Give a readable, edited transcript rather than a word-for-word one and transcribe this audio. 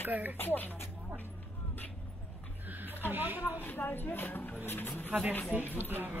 Traverser.